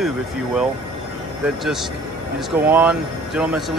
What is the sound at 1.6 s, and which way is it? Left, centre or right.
Speech, centre.